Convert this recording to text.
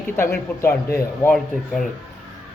தமிழ் புத்தாண்டு வாழ்த்துக்கள்.